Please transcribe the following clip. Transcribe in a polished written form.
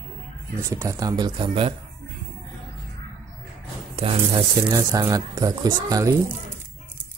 Ini sudah tampil gambar dan hasilnya sangat bagus sekali.